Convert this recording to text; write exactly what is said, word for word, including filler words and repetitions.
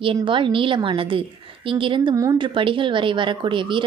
என் வாள் நீளமானது. இங்கிருந்து மூன்று படிகள் வரை வரக்கூடிய வீர.